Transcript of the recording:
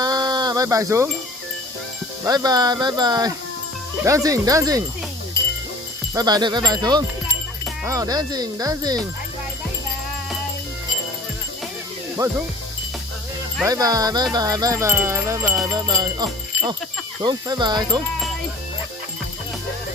Bye bye สูง Bye bye, bye bye. Dancing, dancing. Bye bye ด้วย bye bye สูงอ้าว dancing, dancing. บอยสูง Bye bye, bye bye, bye bye, bye bye, bye bye. เอาเอาสูง bye bye สูง。